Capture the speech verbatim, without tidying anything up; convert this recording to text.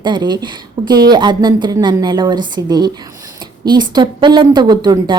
Okay, ಆದ ನಂತರ ನಾನು ನೆಲ ಒರೆಸಿದೆ. ಈ ಸ್ಟೆಪ್ಪೆಲ್ಲ ಅಂತ ಗೊತ್ತುಂಟಾ?